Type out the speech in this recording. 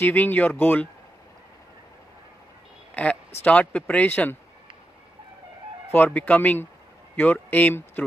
Achieving your goal. Start preparation for becoming your aim through.